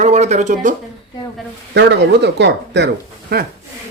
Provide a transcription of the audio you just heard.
12, 13, 14, 13টা করবো তো, কর 13। হ্যাঁ।